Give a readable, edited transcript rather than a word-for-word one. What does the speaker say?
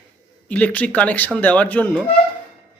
Electric connection দেওয়ার জন্য।